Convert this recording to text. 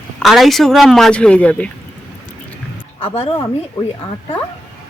250 গ্রাম মাছ হয়ে যাবে। আবারও আমি ওই আটা।